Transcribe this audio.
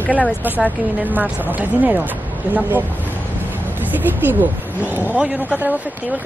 Que la vez pasada que vine en marzo, ¿no traes dinero? Yo tampoco. ¿No traes efectivo? No, yo nunca traigo efectivo.